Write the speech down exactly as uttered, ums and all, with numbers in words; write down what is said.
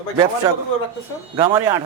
ব্যবসা গামারি আট।